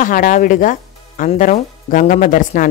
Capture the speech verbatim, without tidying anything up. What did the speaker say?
హడావిడిగా అందరం గంగమ్మ దర్శనానికి.